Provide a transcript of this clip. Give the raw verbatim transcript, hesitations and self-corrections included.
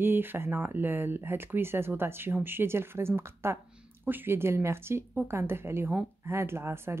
فهنا هاد الكويسات وضعت فيهم شوية ديال ال fraise مقطع وشوية ديال ال myrtille، وكنضيف عليهم هاد العصير.